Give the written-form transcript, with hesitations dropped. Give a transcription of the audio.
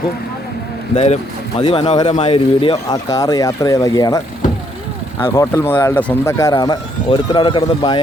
എന്തായാലും അതിമനോഹരമായൊരു വീഡിയോ. ആ കാറ് യാത്ര ചെയ്യുകയാണ്. ആ ഹോട്ടൽ മുതലാളിയുടെ സ്വന്തക്കാരാണ്. ഒരുത്തരവിടെ കിടന്ന്.